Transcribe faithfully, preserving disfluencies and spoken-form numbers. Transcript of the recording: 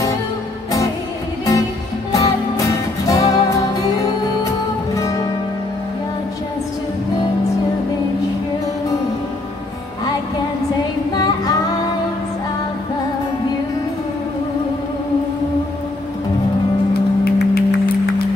Baby, let me love you. You're just too good to be true. I can't take my eyes off of you.